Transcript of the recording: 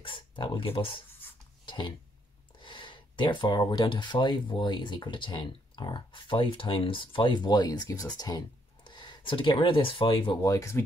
That will give us 10. Therefore, we're down to 5y is equal to 10, or 5 times 5y's gives us 10. So to get rid of this 5 with y, because we